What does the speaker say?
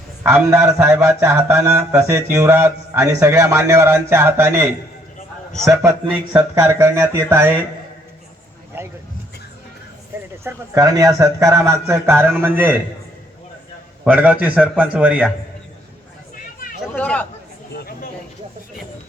आमदार साहेबाच्या हातानं तसेच युवराज आणि सगळ्या मान्यवरांच्या हाताने सपत्नीक सत्कार करण्यात येत आहे. कारण या सत्कारामागचं कारण म्हणजे वडगावचे सरपंच वर्या.